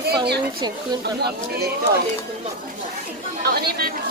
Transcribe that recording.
ฟังเสียงปืนก่อนครับ เอาอันนี้มา